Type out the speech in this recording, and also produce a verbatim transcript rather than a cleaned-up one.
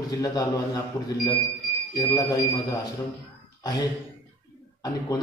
जिल्ह्यात आलो आणि नागपूर जिल्ह्यात येरला गावी माझा आश्रम आहे आणि कोणा.